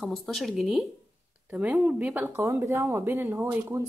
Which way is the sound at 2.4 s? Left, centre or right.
Right.